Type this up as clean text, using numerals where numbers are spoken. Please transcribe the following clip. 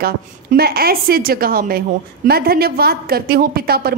का। मैं ऐसे जगह में हूँ। मैं धन्यवाद करती हूँ पिता।